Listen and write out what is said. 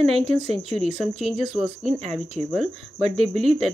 The 19th century, some changes was inevitable, but they believed that